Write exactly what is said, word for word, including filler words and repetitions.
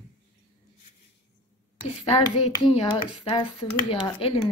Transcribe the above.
İster zeytinyağı, ister sıvı yağ, eliniz.